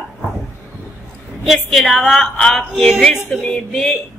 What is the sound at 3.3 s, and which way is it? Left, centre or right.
Speech, centre.